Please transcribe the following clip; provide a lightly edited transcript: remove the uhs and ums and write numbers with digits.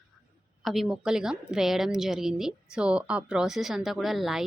అవి ముక్కలుగా వేయడం జరిగింది. సో ఆ ప్రాసెస్ అంతా కూడా లైవ్.